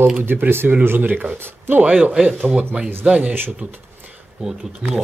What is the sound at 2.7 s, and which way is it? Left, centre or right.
Speech, right.